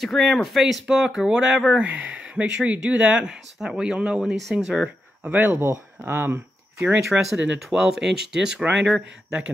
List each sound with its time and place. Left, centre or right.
0.0 s speech: centre
5.2 s speech: right
5.5 s speech: right
7.1 s speech: centre